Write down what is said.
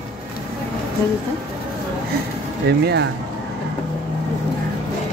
¿Le gusta? Es mía.